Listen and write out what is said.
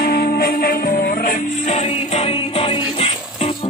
(no speech)